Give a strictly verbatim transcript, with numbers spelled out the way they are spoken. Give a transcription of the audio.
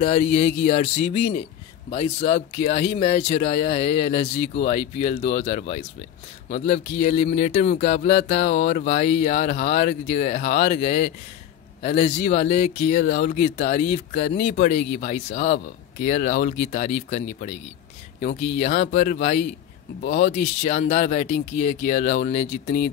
आ रही है कि आरसीबी ने भाई साहब क्या ही मैच हराया है एलएसजी को आईपीएल दो हज़ार बाईस में। मतलब कि एलिमिनेटर मुकाबला था और भाई यार हार हार गए एलएसजी वाले। केएल राहुल की तारीफ़ करनी पड़ेगी भाई साहब, केएल राहुल की तारीफ़ करनी पड़ेगी, क्योंकि यहाँ पर भाई बहुत ही शानदार बैटिंग की है केएल राहुल ने। जितनी।